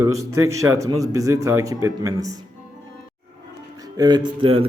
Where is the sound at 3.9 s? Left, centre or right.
Centre.